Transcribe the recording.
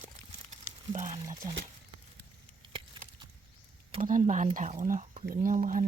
บานแล้วจ้ะนี่ บ่ทันบานเถาเนาะ ผืนยังบ่ทัน